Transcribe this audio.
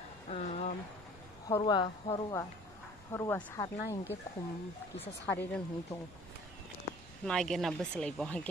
Horwa, horwa, horwa sarna hinkhe khum kisa sari rwn hinwi tongo. Naigena bwslai bo hinkhe.